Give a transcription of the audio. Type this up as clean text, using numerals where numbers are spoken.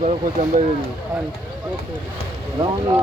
Kocha ambaye ni.